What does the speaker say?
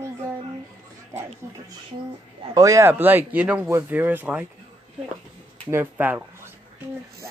Gun that he could shoot. Oh yeah, Blake, you know what Vera's like? Nerf battles.